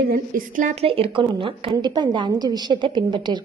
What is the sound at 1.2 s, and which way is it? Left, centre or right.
A woman's voice, right.